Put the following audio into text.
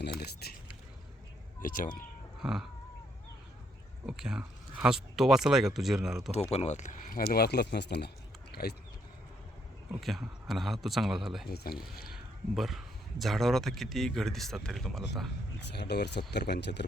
आली असती याच्यावर. हां, ओके. हां, हा तो वाचला आहे का तो जिरणार तो? तो पण वाचला, माझं वाचलाच नसतं ना काहीच. ओके, हां, आणि हा तो चांगला झाला आहे. हे चांगलं. बरं, झाडावर आता किती घड दिसतात तरी तुम्हाला आता? झाडावर 70-75.